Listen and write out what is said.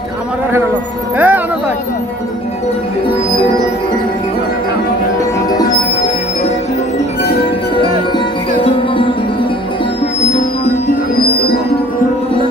আমার আর হেরালো। এ আনন্দ ভাই।